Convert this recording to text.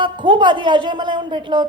खूप आधी अजय मला येऊन भेटला होता.